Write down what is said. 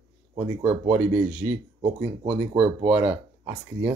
Quando incorpora Ibeji, ou quando incorpora as crianças.